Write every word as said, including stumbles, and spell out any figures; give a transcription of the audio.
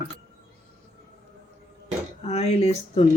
Oil వేస్తున్నా.